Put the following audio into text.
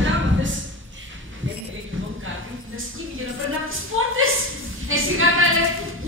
Άμαθες. Λέει του Δον κάτι να σκύβει για να περνά από τις πόρτες. Σιγά καλέ.